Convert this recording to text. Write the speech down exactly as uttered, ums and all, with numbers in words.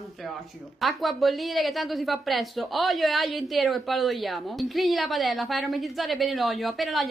Acido. Acqua a bollire che tanto si fa presto. Olio e aglio intero che poi lo togliamo. Inclini la padella, fai aromatizzare bene l'olio. Appena l'aglio